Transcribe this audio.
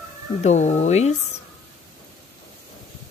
2.